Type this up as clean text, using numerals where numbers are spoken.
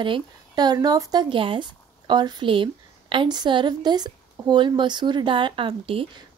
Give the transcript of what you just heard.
Turn off the gas or flame and serve this whole masoor dal amti.